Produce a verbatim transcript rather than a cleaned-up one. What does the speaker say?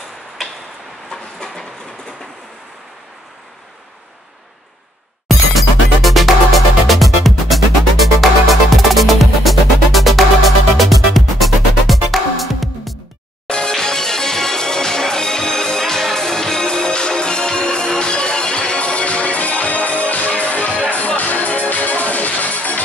(no speech)